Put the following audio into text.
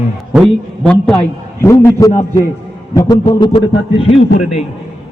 ওই মনটাই সেও নিচে নামছে, যখন বল উপরে থাকছে সে উপরে নেই।